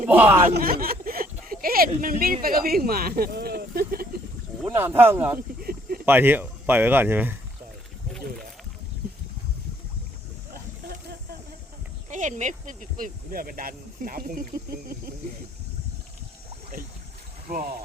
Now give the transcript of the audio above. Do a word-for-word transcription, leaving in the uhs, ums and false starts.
บาน ก็เห็นมันวิ่งไปก็วิ่งมา โอ้โหนานทั้งอ่ะ ปล่อยที่ปล่อยไว้ก่อนใช่ไหม ใช่มันอยู่แล้ว ก็เห็นเม็ดปึ๊บปึ๊บ เนี่ยมันดันน้ำพุ่งพุ่งพุ่งไอ้ บ่